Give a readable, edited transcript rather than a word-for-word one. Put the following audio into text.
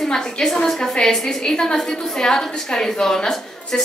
Σημαντικές ανασκαφές της ήταν αυτή του θεάτρου της Καλιδόνας σε